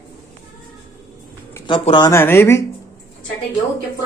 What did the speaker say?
कितना पुराना है ना ये भी।